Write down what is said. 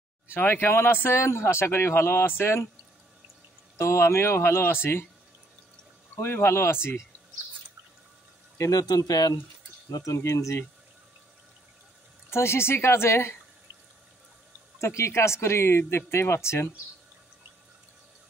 সবাই কেমন আছেন? আশা করি ভালো আছেন। তো আমিও ভালো আছি, খুবই ভালো আছি। এই নতুন প্যান্ট, নতুন গেঞ্জি। তো এসেছি কাজে। তো কি কাজ করি দেখতেই পাচ্ছেন।